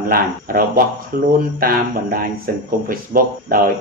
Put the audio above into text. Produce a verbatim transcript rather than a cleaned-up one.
នឡាញរបស់ខ្លួនតាមបណ្ដាញសង្គម Facebook ដោយ។